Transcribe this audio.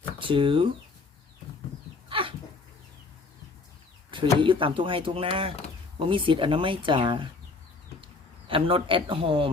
Two, three อยู่ตามทุ่งไฮ่ทุ่งนา บ่มีสิทธิ์อนามัยจ้า I'm not at home.